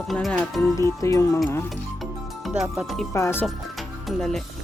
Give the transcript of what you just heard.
Na natin dito yung mga dapat ipasok. Dali.